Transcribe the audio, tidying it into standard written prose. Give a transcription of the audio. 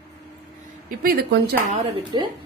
இப்போ இதை கொஞ்சம் ஆற விட்டு